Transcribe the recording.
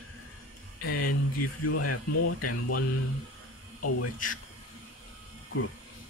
And if you have more than one OH group,